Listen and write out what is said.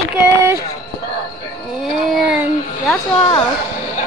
And that's all.